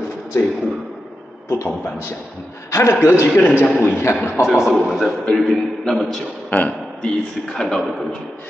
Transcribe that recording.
这一户不同凡响，它的格局跟人家不一样。这个是我们在菲律宾那么久，第一次看到的格局。